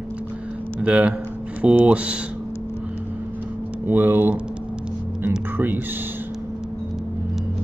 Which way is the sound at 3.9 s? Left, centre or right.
Right.